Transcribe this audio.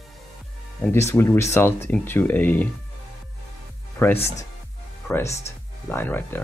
And this will result into a pressed, pressed line right there.